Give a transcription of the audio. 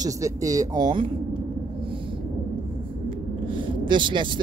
This is the air on. This lets the